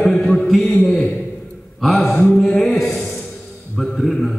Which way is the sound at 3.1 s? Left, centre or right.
Centre.